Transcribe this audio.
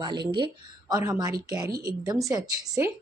उबालेंगे और हमारी कैरी एकदम से अच्छे से।